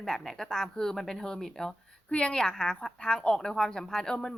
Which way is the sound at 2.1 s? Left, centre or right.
Left.